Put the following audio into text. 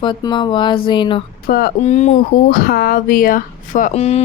موازينه فأمه هاوية.